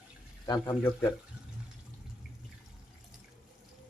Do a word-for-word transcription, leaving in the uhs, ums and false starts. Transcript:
การทำโยเกิร์ต